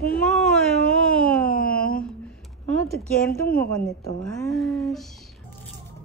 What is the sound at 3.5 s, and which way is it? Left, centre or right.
A woman's voice, centre.